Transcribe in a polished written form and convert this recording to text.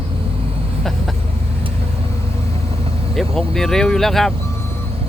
F6 นี่เร็วอยู่แล้วครับ